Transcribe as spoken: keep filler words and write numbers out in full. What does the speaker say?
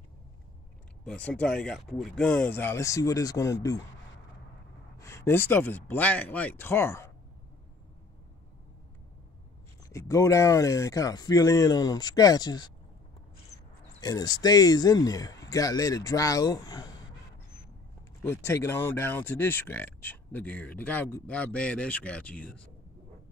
But sometimes you got to pull the guns out. Let's see what it's gonna do. This stuff is black like tar. It go down and kind of fill in on them scratches, and it stays in there. You gotta let it dry up. We'll take it on down to this scratch. Look at here. Look how, how bad that scratch is.